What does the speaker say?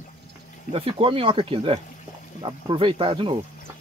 Ainda ficou a minhoca aqui, André. Dá pra aproveitar de novo.